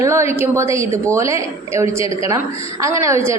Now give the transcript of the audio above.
വെള്ളം ഒഴിക്കുമ്പോൾ ഇതുപോലെ ഒഴിച്ചെടുക്കണം. അങ്ങനെ.